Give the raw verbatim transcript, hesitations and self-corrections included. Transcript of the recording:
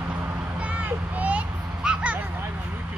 That's live on YouTube.